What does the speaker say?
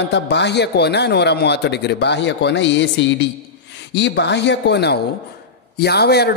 ಬಾಹ್ಯ ಕೋನ 130 ಡಿಗ್ರಿ, ಬಾಹ್ಯ ಕೋನ ACD. ಈ ಬಾಹ್ಯ ಕೋನವು ಯಾವ ಎರಡು